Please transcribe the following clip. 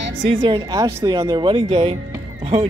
Caesar and Ashley on their wedding day. What would